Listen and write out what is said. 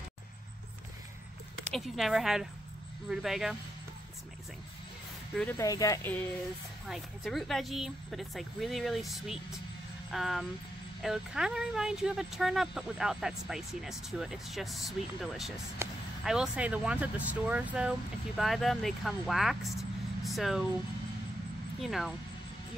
If you've never had rutabaga, it's amazing. Rutabaga is like, it's a root veggie, but it's like really, really sweet. It'll kind of remind you of a turnip, but without that spiciness to it. It's just sweet and delicious. I will say the ones at the stores though, if you buy them, they come waxed. So, you know, you